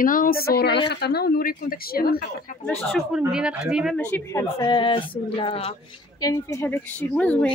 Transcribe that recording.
ونصوروا على خاطرنا ونوريكم داكشي على خاطر باش تشوفوا المدينة القديمة ماشي بحال فاس ولا يعني فيها داكشي هو زوين.